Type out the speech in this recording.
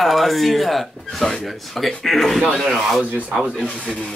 I seen that. Sorry, guys. Okay. No. I was interested in.